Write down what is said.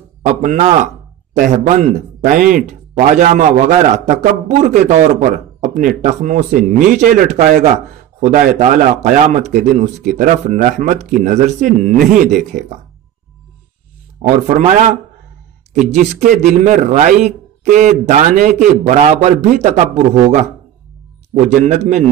अपना तहबंद, पैंट, पाजामा वगैरह तकब्बुर के तौर पर अपने टखनों से नीचे लटकाएगा, खुदा ताला क़यामत के दिन उसकी तरफ रहमत की नज़र से नहीं देखेगा। और फरमाया कि जिसके दिल में राई के दाने के बराबर भी तकब्बुर होगा वो जन्नत में।